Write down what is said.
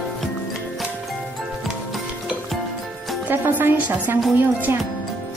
再放上一勺香菇肉酱。